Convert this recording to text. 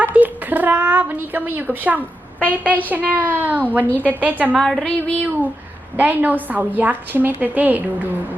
วัสดีครับ วันนี้ก็มาอยู่กับช่องเต้เต้ Channel วันนี้เต้เต้จะมารีวิวไดโนเสาร์ยักษ์ใช่ไหมเต้เต้ดูดู